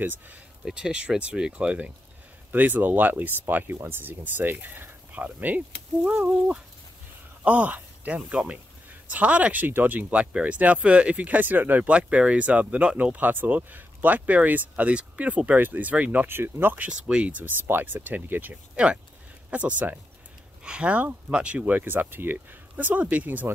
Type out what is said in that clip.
Because they tear shreds through your clothing. But these are the lightly spiky ones, as you can see. Pardon me. Whoa. Oh, damn, it got me. It's hard actually dodging blackberries. Now, in case you don't know, blackberries, they're not in all parts of the world. Blackberries are these beautiful berries, but these very noxious weeds with spikes that tend to get you. Anyway, as I was saying, how much you work is up to you. That's one of the big things I want